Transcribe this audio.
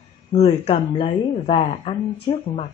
Người cầm lấy và ăn trước mặt.